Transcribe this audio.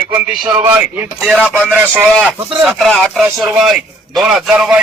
2900 रुपये, 13, 15, 16, 17, 1800 रुपये, 2000 रुपये.